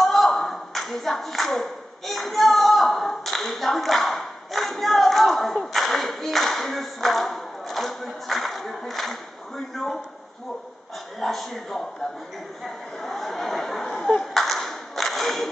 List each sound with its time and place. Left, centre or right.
0.0 s clapping: centre
11.1 s a sound: centre
13.0 s clapping: centre